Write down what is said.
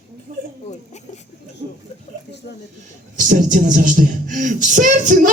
В серці назавжди. В серці.